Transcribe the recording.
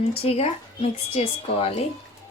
మంచిగా మిక్స్ చేసుకోవాలి.